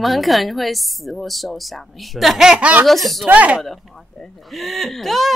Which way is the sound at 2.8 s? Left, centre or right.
Centre.